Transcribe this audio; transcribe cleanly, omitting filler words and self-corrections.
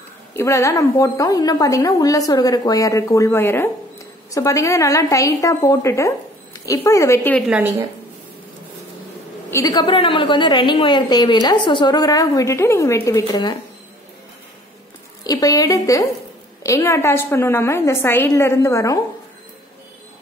இவ்வளோதான் நம்ம போட்டோம். இன்னும் பார்த்தீங்கன்னா உள்ள சொருகிறதுக்கு ஒயர் இருக்குது, உள் ஒயரு. ஸோ பார்த்தீங்கன்னா நல்லா டைட்டாக போட்டுட்டு இப்போ இதை வெட்டி விட்டலாம் நீங்கள். இதுக்கப்புறம் நம்மளுக்கு வந்து ரன்னிங் ஒயர் தேவையில்லை. ஸோ சொருகிற அளவுக்கு விட்டுட்டு நீங்கள் வெட்டி விட்டுருங்க. இப்போ எடுத்து எங்கே அட்டாச் பண்ணணும், நம்ம இந்த சைட்ல இருந்து வரோம்.